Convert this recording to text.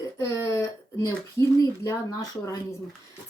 Необхідний для нашого організму.